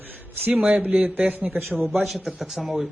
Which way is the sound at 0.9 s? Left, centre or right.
Right.